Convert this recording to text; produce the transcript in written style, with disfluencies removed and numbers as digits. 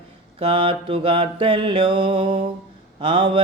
കാത്തുകാത്തല്ലോ.